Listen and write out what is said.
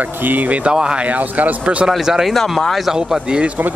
Aqui, inventar um arraial. Os caras personalizaram ainda mais a roupa deles. Como é que